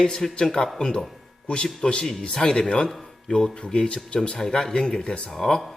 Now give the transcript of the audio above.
설정값 온도 90도씨 이상이 되면 요 두 개의 접점 사이가 연결돼서